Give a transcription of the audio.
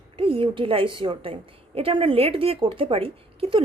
To utilize your time. এটা আমরা late দিয়ে করতে পারি, কিন্তু।